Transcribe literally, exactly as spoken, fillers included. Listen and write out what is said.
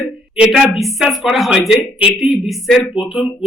এটা বিশ্বাস করা হয় যে এটি বিশ্বের প্রথম।